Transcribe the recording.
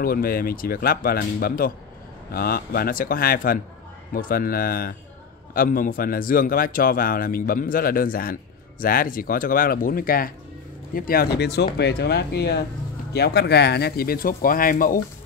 Luôn về mình chỉ việc lắp vào là mình bấm thôi. Đó, và nó sẽ có hai phần, một phần là âm và một phần là dương, các bác cho vào là mình bấm rất là đơn giản. Giá thì chỉ có cho các bác là 40k. Tiếp theo thì bên shop về cho các bác cái kéo cắt gà nhé. Thì bên shop có hai mẫu.